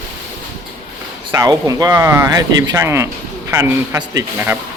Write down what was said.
เสาผมก็ให้ทีมช่างพันพลาสติกนะครับ